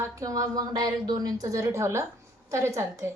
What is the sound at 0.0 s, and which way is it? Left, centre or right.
A woman's voice, right.